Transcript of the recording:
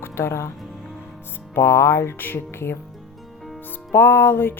З пальчиків, з паличок.